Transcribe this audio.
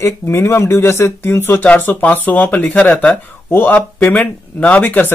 एक minimum due जैसे 300, 400, 500 वहां पर लिखा रहता है, वो आप पेमेंट ना भी कर सकते।